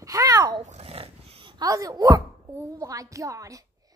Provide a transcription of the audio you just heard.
How? How does it work? Oh my god.